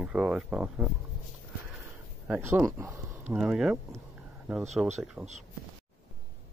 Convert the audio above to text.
Excellent. There we go. Another silver sixpence.